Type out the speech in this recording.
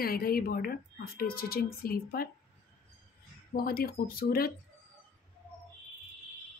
आएगा ये border after stitching sleeve पर, बहुत ही खूबसूरत।